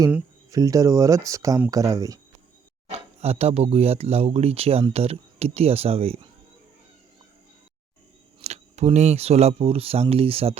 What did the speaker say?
फिल्टरवरच काम करावे. आता बघूयात लागवडीचे अंतर किती असावे. पुणे, सोलापूर, सांगली, सातारा.